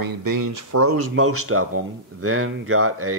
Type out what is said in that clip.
Green beans, froze most of them, then got a